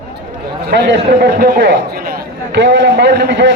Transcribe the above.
ಬಂದು ಹೆಸರು ಬರ್ಸ್ಬೇಕು. ಕೇವಲ 3 ನಿಮಿಷ.